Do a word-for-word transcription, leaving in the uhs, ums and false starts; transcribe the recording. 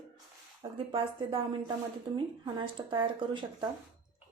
अगदी पाच ते दहा मिनिटांमध्ये तुम्ही हा नाश्ता तयार करू शकता.